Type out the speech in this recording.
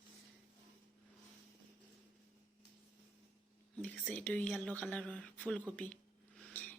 দেখিছে, এইটো য়েল্ল' কালাৰৰ ফুলকবি।